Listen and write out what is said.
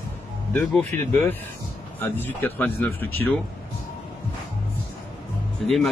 Deux beaux filets de bœuf à 18,99 le kilo. Les